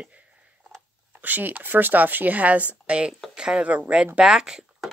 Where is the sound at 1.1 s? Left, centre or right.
Right; by 4.6 s centre.